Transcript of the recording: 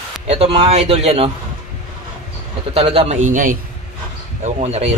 Ito mga idol yan, oh. Ito talaga maingay. Ewan ko.